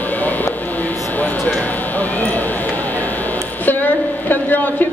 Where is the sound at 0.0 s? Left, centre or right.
Left.